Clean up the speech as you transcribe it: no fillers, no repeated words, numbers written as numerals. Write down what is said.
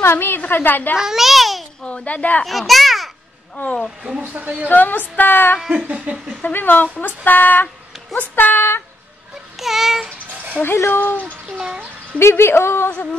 Mami, saka Dada. Mami. Oh, Dada. Dada. Oh. Kumusta kayo? Kumusta? Sabi mo, kumusta? Kumusta? Kumusta? Oh, hello. Hello. Bibi, oh. Sabi.